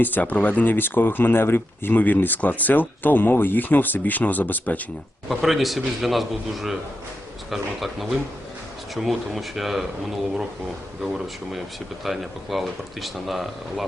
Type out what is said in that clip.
Місця проведення військових маневрів, ймовірний склад сил та умови їхнього всебічного забезпечення. Попередній Сі Бліц для нас був дуже, скажімо так, новим. Чому? Тому що я минулого року говорив, що ми всі питання поклали практично на